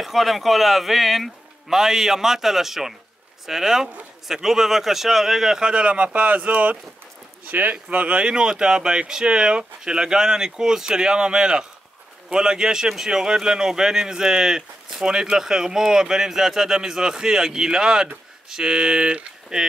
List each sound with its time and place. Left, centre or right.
0.0 s a man's voice: centre